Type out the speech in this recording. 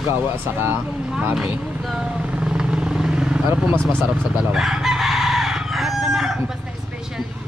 Gawa saka mami. Ano po mas masarap sa dalawa? Lahat naman po basta special.